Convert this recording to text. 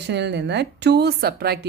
നിന്ന് 2 സബ്ട്രാക്ട്.